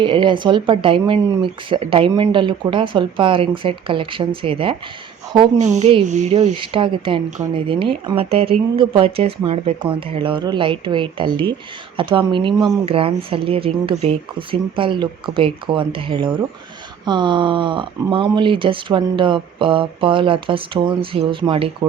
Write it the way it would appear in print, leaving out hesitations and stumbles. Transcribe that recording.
ಸ್ವಲ್ಪ diamond mix, ಡೈಮಂಡಲ್ಲೂ ಕೂಡ ಸ್ವಲ್ಪ ring set collections ಇದೆ. ಹೋಪ್ ನಿಮಗೆ ಈ ವಿಡಿಯೋ ಇಷ್ಟ ಆಗುತ್ತೆ ಅಂದ್ಕೊಂಡಿದ್ದೀನಿ. ಮತ್ತು ರಿಂಗ್ ಪರ್ಚೇಸ್ ಮಾಡಬೇಕು ಅಂತ ಹೇಳೋರು, ಲೈಟ್ ವೆಯ್ಟಲ್ಲಿ ಅಥವಾ ಮಿನಿಮಮ್ ಗ್ರಾಮ್ಸಲ್ಲಿ ರಿಂಗ್ ಬೇಕು, ಸಿಂಪಲ್ ಲುಕ್ ಬೇಕು ಅಂತ ಹೇಳೋರು, ಮಾಮೂಲಿ ಜಸ್ಟ್ ಒಂದು ಪರ್ಲ್ ಅಥವಾ ಸ್ಟೋನ್ಸ್ ಯೂಸ್ ಮಾಡಿ ಕೂಡ.